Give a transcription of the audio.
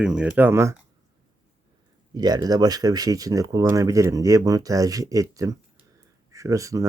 Uymuyordu ama ileride de başka bir şey için de kullanabilirim diye bunu tercih ettim. Şurasından.